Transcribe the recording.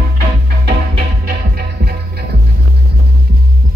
(no speech)